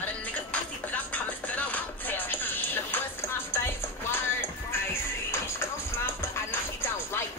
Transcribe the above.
A nigga pussy, but I promise that I won't tell. Now what's my favorite word? Icy. Bitch, gon' smile, but I know she don't like.